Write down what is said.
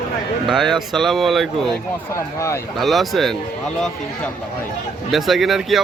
ভাই আসসালামু আলাইকুম। আসসালাম ভাই। ভালো আছেন? ভালো আছি ইনশাআল্লাহ ভাই। বেচা কেনার কি?